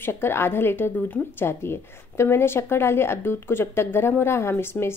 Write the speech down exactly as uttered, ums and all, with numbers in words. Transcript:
शक्कर आधा लीटर दूध में जाती है। तो मैंने शक्कर डाली। अब दूध को जब तक गर्म हो रहा है हम इसमें।